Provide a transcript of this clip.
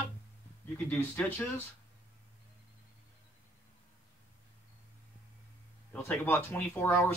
You can do stitches. It'll take about 24 hours.